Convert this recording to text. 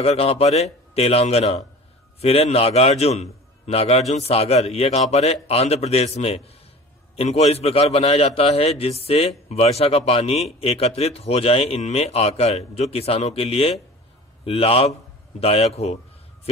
सागर कहां पर है? तेलंगाना। फिर है नागार्जुन, नागार्जुन सागर, ये कहां पर है? आंध्र प्रदेश में। इनको इस प्रकार बनाया जाता है जिससे वर्षा का पानी एकत्रित हो जाए इनमें आकर, जो किसानों के लिए लाभदायक हो।